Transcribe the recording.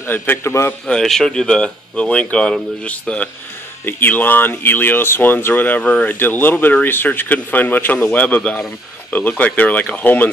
I picked them up. I showed you the link on them. They're just the Elon Elios ones or whatever. I did a little bit of research, couldn't find much on the web about them, but it looked like they were like a home and